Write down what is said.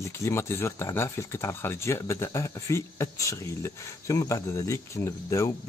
ال climatiseur تاعنا في القطعة الخارجية بدأ في التشغيل. ثم بعد ذلك نبداو.